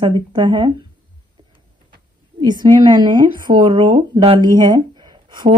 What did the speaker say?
दिखता है। इसमें मैंने 4 रो डाली है। 4।